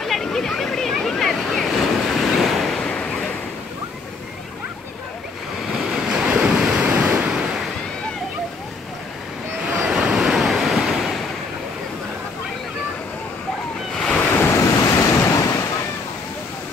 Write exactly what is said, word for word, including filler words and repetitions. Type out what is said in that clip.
लड़की देखिए बड़ी अच्छी कर रही है।